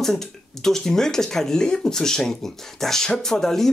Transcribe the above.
Sind durch die Möglichkeit Leben zu schenken, der Schöpfer der Liebe.